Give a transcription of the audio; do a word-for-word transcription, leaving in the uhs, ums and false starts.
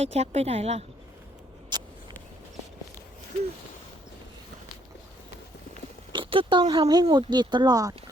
แช็คไปไหนล่ะ จะต้องทำให้หงุดหงิดตลอด